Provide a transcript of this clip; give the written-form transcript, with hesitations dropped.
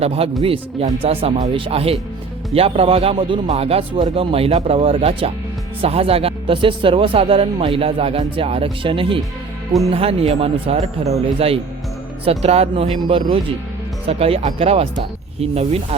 प्रभाग 20 यांचा समावेश आहे. या प्रभागामधून मागासवर्ग महिला प्रवर्गाच्या 6 जागा तसेच सर्वसाधारण महिला जागांचे आरक्षणही पुन्हा नियमानुसार ठरवले जाईल. 17 नोव्हेंबर रोजी सकाळी 11 वाजता ही नवीन.